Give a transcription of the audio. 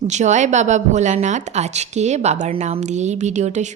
জয় বাবা ভোলানাথ। আজকে বাবার নাম দিয়েই ভিডিওটা।